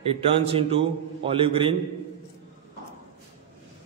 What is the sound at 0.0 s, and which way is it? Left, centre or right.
A man's voice, right.